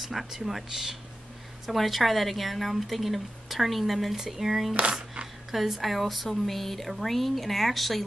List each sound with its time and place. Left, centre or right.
0.0 s speech: centre
4.9 s a sound: right
5.5 s speech: centre